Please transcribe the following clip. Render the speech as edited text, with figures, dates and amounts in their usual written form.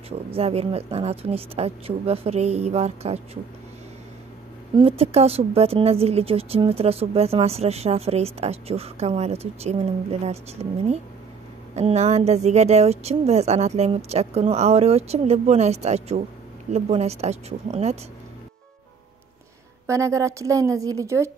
እግዚአብሔር መጽናናቱን ይስጣችሁ፣ በፍሬ ይባርካችሁ። የምትካሱበት እነዚህ ልጆች የምትረሱበት ማስረሻ ፍሬ ይስጣችሁ ከማለት ውጭ ምንም ልል አልችልም እኔ። እና እንደዚህ ገዳዮችም በህፃናት ላይ የምትጨክኑ አውሬዎችም ልቦና ይስጣችሁ፣ ልቦና ይስጣችሁ እውነት። በነገራችን ላይ እነዚህ ልጆች